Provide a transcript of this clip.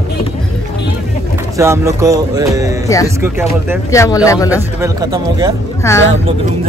तो हम लोग को इसको क्या बोलते हैं, क्या बोल रहे हैं बोलो? फेस्टिवल खत्म हो गया। हाँ। तो हम लोग रूम।